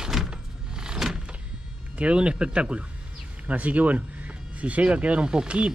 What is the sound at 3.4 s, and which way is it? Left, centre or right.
Speech, right.